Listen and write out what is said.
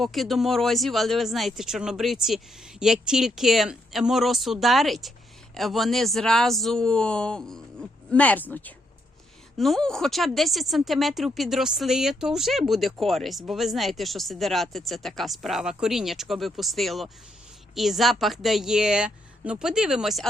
Поки до морозів, але ви знаєте, чорнобривці, як тільки мороз ударить, вони зразу мерзнуть. Ну, хоча б 10 сантиметрів підросли, то вже буде користь, бо ви знаєте, що сидерати — це така справа. Коріннячко би пустило і запах дає. Ну, подивимось.